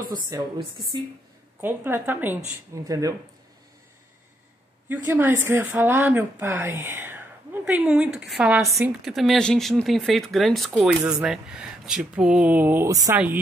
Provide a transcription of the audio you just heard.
Do céu, eu esqueci completamente, entendeu? E o que mais que eu ia falar, meu pai? Não tem muito o que falar assim, porque também a gente não tem feito grandes coisas, né? Tipo, sair.